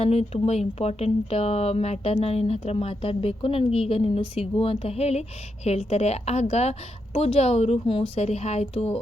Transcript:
ನಾನು ತುಂಬ ಇಂಪಾರ್ಟೆಂಟ್ ಮ್ಯಾಟರ್ನ ನಿನ್ನ ಹತ್ರ ಮಾತಾಡಬೇಕು, ನನಗೀಗ ನೀನು ಸಿಗು ಅಂತ ಹೇಳಿ ಹೇಳ್ತಾರೆ. ಆಗ ಪೂಜಾ ಅವರು ಹ್ಞೂ ಸರಿ ಆಯಿತು.